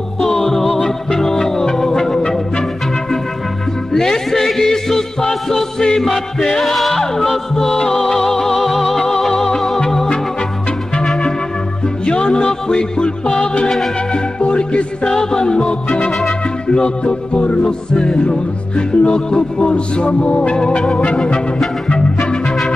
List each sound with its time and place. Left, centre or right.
0.2 s music: centre
2.1 s music: left
3.9 s music: centre
9.0 s music: centre
12.1 s music: left
15.0 s music: left
16.1 s music: centre
16.6 s music: left
17.6 s music: left